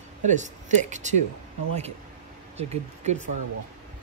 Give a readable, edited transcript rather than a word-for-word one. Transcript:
That is thick too. I like it. It's a good, good firewall.